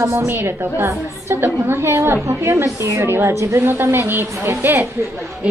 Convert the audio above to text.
カモミールとか、ちょっとこの辺は perfume っていうよりは、自分のためにつけて。